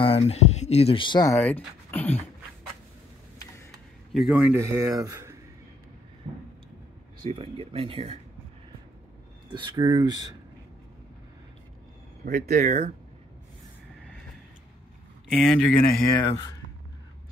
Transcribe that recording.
On either side, you're going to have, see if I can get them in here, the screws right there, and you're going to have